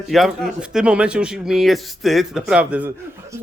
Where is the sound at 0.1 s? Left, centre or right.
Centre.